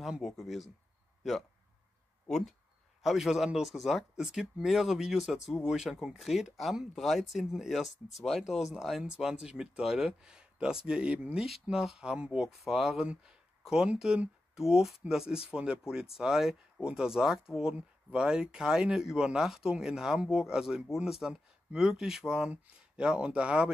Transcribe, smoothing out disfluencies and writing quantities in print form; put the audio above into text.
Hamburg gewesen. Ja. Und? Habe ich was anderes gesagt? Es gibt mehrere Videos dazu, wo ich dann konkret am 13.01.2021 mitteile, dass wir eben nicht nach Hamburg fahren konnten, durften. Das ist von der Polizei untersagt worden, weil keine Übernachtung in Hamburg, also im Bundesland, möglich waren. Ja, und da habe